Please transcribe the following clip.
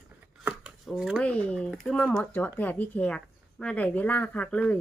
โอ้ย คือมาเหมาะเจาะแท้พี่แขก มาได้เวลาคักเลย